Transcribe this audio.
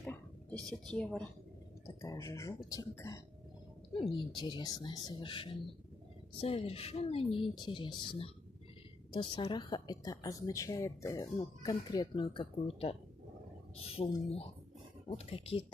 10 евро. Такая же желтенькая. Ну, неинтересная совершенно. Совершенно неинтересно. То сараха это означает, ну, конкретную какую-то сумму. Вот какие-то.